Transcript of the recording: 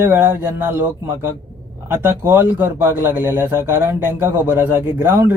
वेळार जेन्ना लोक म्हाका आतां कॉल करपाक लागलेले आसा, कारण तांकां खबर आसा की ग्रावंड.